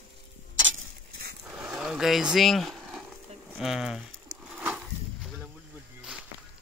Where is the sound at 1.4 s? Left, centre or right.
Centre.